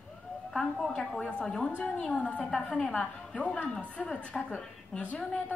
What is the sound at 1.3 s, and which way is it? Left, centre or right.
A woman's voice, centre.